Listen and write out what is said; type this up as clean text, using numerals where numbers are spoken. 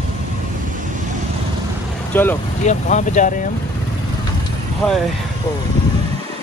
चलो जी, अब कहाँ पे जा रहे हैं हम? हाय।